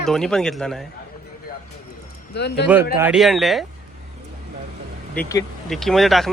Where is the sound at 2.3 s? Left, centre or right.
Left.